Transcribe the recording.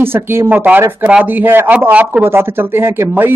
Scheme मुतारिफ करा दी है। अब आपको बताते चलते हैं कि मई।